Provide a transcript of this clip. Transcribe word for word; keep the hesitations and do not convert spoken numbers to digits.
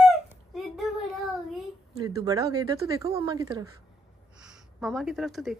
रिद्धू बड़ा हो गई। रिद्धू बड़ा हो गया। इधर तो देखो मम्मा की तरफ, मम्मा की तरफ तो देखो।